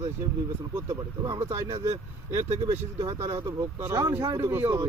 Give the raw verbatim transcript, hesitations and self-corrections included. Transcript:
হিসেবে বিবেচনা করতে পারি। তবে আমরা চাই না যে এর থেকে বেশি যদি হয় তাহলে হয়তো ভোক্তারা ক্ষতিগ্রস্ত হবে।